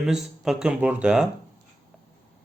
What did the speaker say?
Bakın burada.